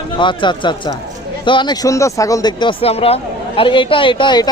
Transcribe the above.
আচ্ছা আচ্ছা আচ্ছা, তো অনেক সুন্দর ছাগল দেখতে পাচ্ছি আমরা। আর এটা এটা এটা।